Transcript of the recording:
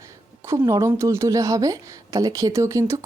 খুব নরম তুলতুলে হবে, তাহলে খেতেও কিন্তু।